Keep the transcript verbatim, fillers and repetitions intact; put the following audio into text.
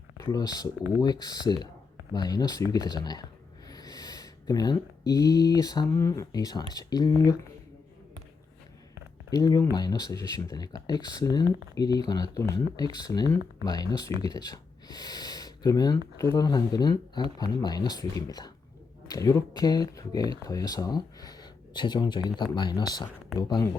플러스 오엑스 마이너스 육이 되잖아요. 그러면 이, 삼, 이, 삼 아니죠. 일, 육, 일, 육 마이너스 해주시면 되니까 x는 일이거나 또는 x는 마이너스 육이 되죠. 그러면 또 다른 한 근은 알파는 마이너스 육입니다. 이렇게 두 개 더해서 최종적인 답 마이너스 삼, 요 방법.